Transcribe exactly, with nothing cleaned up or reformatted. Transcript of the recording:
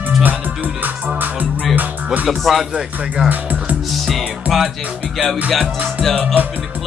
We trying to do this on the real. What's the projects they got? Shit, projects we got. We got this uh, up in the club.